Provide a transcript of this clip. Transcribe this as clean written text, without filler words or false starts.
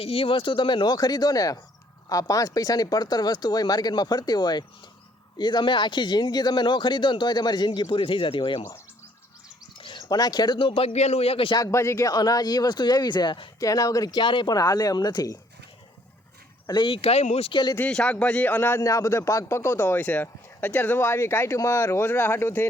એ વસ્તુ તમે ન ખરીદો ને, આ 5 પૈસાની પડતર વસ્તુ હોય, માર્કેટમાં ફરતી હોય, એ તમે આખી જિંદગી તમે ન ખરીદો ને તોય તમારી જિંદગી પૂરી થઈ જતી હોય એમાં. પણ આ ખેડૂતનું પકવેલું એક શાકભાજી કે અનાજ એ વસ્તુ એવી છે કે એના વગર ક્યારેય પણ હાલે એમ નથી. એટલે એ કઈ મુશ્કેલીથી શાકભાજી, અનાજને આ બધો પાક પકવતો હોય છે. અત્યારે જુઓ, આવી કાંઈટમાં રોજડા હાટુથી.